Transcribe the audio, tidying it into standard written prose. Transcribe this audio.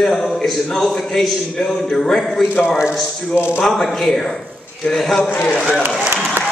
Bill is a nullification bill in direct regards to Obamacare, to the health care bill.